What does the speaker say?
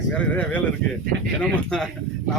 வேற நிறைய வேலை இருக்கு. என்னமோ. நான்.